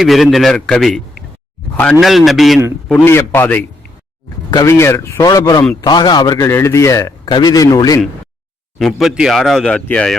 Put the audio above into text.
விருந்தினர் கவி அண்ணல் நபியின் புண்ணிய பாதை. கவிஞர் சோழபுரம் தாகா அவர்கள் எழுதிய கவிதை நூலின் 36வது அத்தியாயம்.